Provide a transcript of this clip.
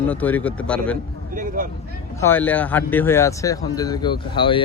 তৈরি করতে পারবেন। খাওয়াইলে হাড্ডি হয়ে আছে, এখন যদি কেউ খাওয়াই।